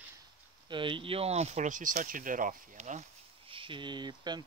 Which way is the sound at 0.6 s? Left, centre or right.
Centre.